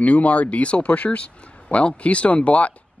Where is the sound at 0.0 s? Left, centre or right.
Left.